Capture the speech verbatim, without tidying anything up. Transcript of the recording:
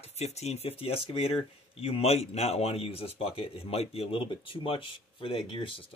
fifteen fifty excavator, you might not want to use this bucket. It might be a little bit too much for that gear system.